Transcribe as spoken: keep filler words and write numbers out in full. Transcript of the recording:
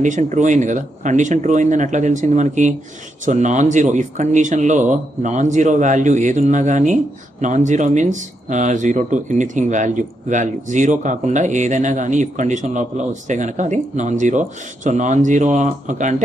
Condition true అయింది కదా. Condition true అయిందని ఎట్లా తెలిసింది మనకి? So non zero if కండిషన్లో non zero value ఏదున్నా కానీ, non zero means zero to anything value value zero కాకుండా ఏదైనా కానీ if condition లోపల వస్తే కనుక అది non zero. So non zero అంటే.